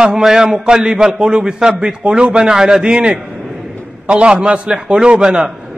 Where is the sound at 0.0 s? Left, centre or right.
Centre.